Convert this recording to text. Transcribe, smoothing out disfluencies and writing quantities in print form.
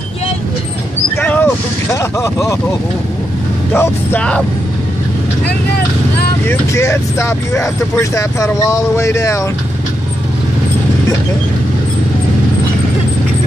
Yes. Go, go! Don't stop. I'm not stopping. You can't stop. You have to push that pedal all the way down.